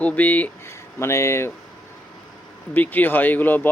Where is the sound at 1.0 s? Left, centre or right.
Left.